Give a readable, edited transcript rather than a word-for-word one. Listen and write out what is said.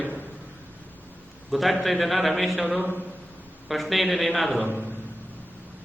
ಗೊತ್ತಾಗ್ತಾ ಇದೆನಾ ರಮೇಶ್ ಅವರು? ಪ್ರಶ್ನೆ ಇದೆ ಏನಾದರೂ?